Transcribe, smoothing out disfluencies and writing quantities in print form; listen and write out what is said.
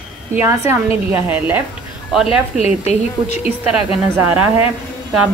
यहाँ से हमने लिया है लेफ़्ट, और लेफ़्ट लेते ही कुछ इस तरह का नज़ारा है। तो आप